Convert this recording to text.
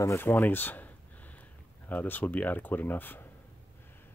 In the 20s, this would be adequate enough.